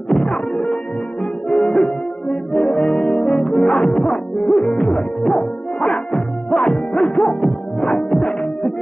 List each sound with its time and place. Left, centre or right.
0.1 s music: centre
2.5 s brass instrument: centre
2.9 s music: centre